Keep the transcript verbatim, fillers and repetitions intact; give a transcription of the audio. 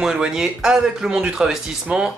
Éloigné avec le monde du travestissement.